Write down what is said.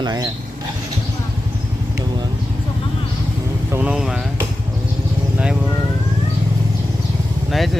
ไหนอะ ตัวเมือง ส่งน้องหมา ส่งน้องหมา โอ้ ไหนบ่ ไหน